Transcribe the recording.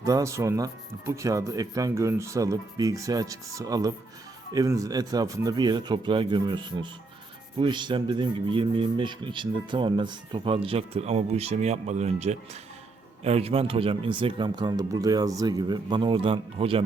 Daha sonra bu kağıdı ekran görüntüsü alıp bilgisayar çıktısı alıp evinizin etrafında bir yere toprağa gömüyorsunuz. Bu işlem dediğim gibi 20-25 gün içinde tamamen sizi toparlayacaktır. Ama bu işlemi yapmadan önce Ercüment Hocam Instagram kanalında burada yazdığı gibi bana oradan hocam.